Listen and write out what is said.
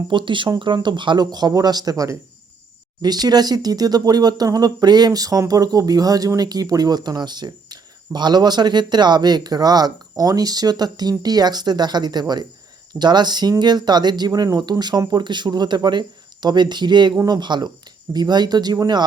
সম্পত্তি সংক্রান্ত ভালো খবর আসতে পারে। বৃশ্চিক রাশির তৃতীয়ত পরিবর্তন হলো প্রেম, সম্পর্ক, বিবাহ জীবনে কী পরিবর্তন আসছে। ভালোবাসার ক্ষেত্রে আবেগ, রাগ, অনিশ্চয়তা তিনটি একসাথে দেখা দিতে পারে। যারা সিঙ্গেল তাদের জীবনে নতুন সম্পর্কে শুরু হতে পারে, তবে ধীরে এগোনো ভালো। বিবাহিত জীবনে।